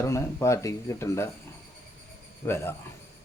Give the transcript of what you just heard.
പാർട്ടിക്ക് കിട്ടേണ്ട വില.